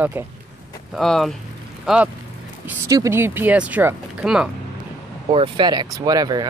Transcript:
Okay. Up. You stupid UPS truck. Come on. Or FedEx, whatever.